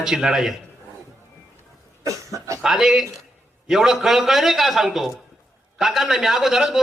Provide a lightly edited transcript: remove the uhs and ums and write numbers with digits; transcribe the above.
लढाई आहे. आणि एवढं कळकळीने का सांगतो काकांना, मी अगोदरच.